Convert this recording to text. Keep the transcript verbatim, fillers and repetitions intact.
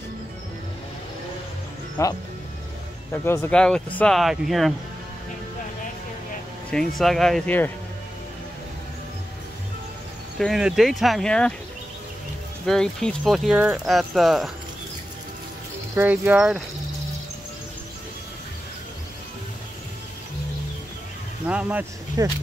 Up. There goes the guy with the saw. I can hear him. Chainsaw guy's here yet. Chainsaw guy is here. During the daytime here, it's very peaceful here at the graveyard. Not much here.